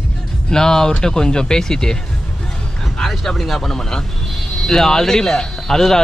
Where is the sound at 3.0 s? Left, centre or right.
Centre.